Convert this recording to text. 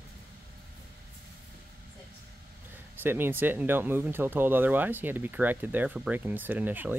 Sit. Sit means sit and don't move until told otherwise. He had to be corrected there for breaking the sit initially.